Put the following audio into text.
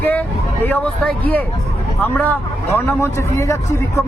এই অবস্থায় গিয়ে আমরা ধর্ণা মঞ্চে ফিরে যাচ্ছি, বিক্ষোভ।